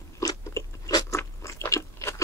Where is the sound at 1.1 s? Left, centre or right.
Left.